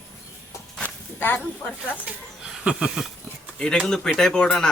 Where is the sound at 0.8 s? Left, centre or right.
Left.